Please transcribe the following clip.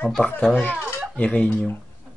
En partage et réunion.